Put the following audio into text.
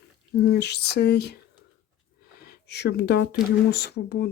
ніж цей, щоб дати йому свободу.